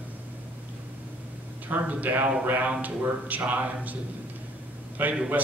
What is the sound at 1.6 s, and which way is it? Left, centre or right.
A man's voice, right.